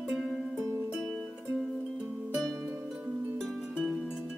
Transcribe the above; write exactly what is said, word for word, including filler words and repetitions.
(no speech)